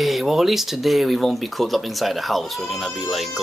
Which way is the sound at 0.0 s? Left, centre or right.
Centre.